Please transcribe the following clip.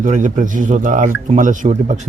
उमेदवाराचे प्रतिष्ठित होता. आज तुम्हाला शेवटी पक्ष.